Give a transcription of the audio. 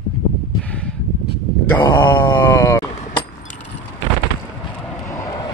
Dog.